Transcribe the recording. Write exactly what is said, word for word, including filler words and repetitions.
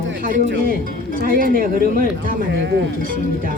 활용해 자연의 흐름을 담아내고 계십니다.